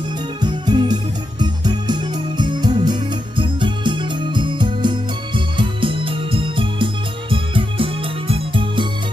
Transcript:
(no speech)